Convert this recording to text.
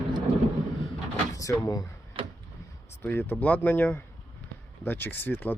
В цьому стоїть обладнання, датчик світла.